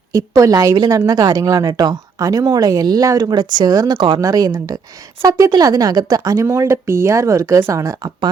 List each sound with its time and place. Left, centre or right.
0.1 s speech: right
3.2 s speech: right
6.4 s speech: right